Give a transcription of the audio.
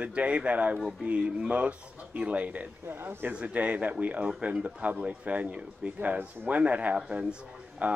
The day that I will be most elated is the day that we open the public venue, because when that happens,